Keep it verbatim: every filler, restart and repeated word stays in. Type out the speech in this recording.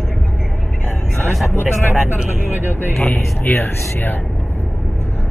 Uh, salah satu restoran di Iya, siap.